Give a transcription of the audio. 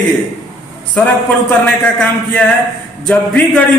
लिए सड़क पर उतरने का काम किया है। जब भी गरीब।